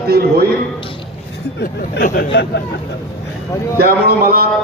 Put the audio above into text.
होईल. त्यामुळं मला.